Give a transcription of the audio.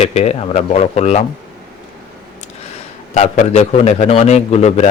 চেপে আমরা বড় করলাম। তারপরে দেখুন এখানে অনেকগুলো।